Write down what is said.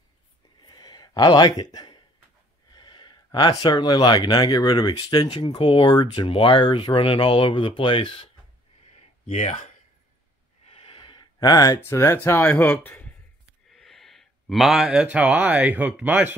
I like it. I certainly like it. Now I get rid of extension cords and wires running all over the place. Yeah. All right, so that's how I hooked my